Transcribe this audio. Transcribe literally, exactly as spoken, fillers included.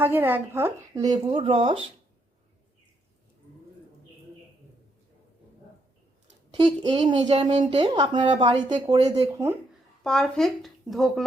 ভাগের এক ভাগ লেবুর রস। ঠিক এই মেজারমেন্টে আপনারা বাড়িতে করে দেখুন, পারফেক্ট ধোকলা।